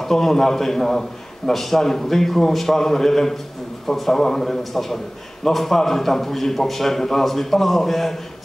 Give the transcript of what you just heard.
Kartonu na ścianie budynku, szkoła numer 1, podstawowa numer 1 w Staszowie. No wpadli tam później po przerwie do nas, mówi, panowie,